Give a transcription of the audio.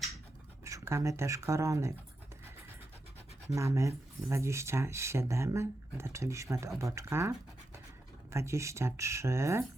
Szukamy też korony. Mamy 27. Zaczęliśmy od oboczka. 23.